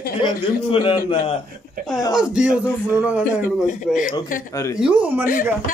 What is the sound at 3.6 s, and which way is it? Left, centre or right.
Speech, left.